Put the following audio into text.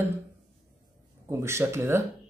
يكون بالشكل ده.